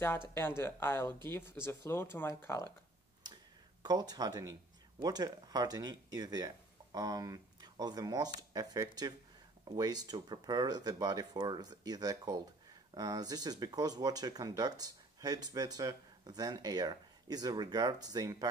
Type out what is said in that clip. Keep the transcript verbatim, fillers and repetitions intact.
That, and I'll give the floor to my colleague. Cold hardening. Water hardening is the um, of the most effective ways to prepare the body for the cold. Uh, this is because water conducts heat better than air. As regards the impact.